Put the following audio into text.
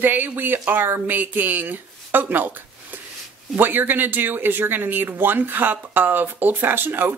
Today we are making oat milk. What you're going to do is you're going to need 1 cup of old-fashioned oats.